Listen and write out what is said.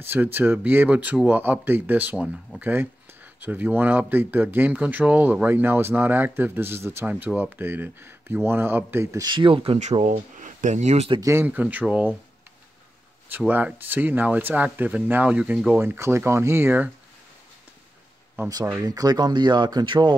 To be able to update this one, okay? So if you want to update the game control, right now it's not active, this is the time to update it. If you want to update the shield control, then use the game control to act. See, now it's active, and now you can go and click on here. I'm sorry, and click on the control.